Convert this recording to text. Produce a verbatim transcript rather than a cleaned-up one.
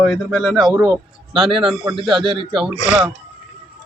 ಇದ್ರ ಮೇಲೇ ಅವರು, ನಾನೇನು ಅಂದ್ಕೊಂಡಿದ್ದೆ ಅದೇ ರೀತಿ ಅವರು ಕೂಡ.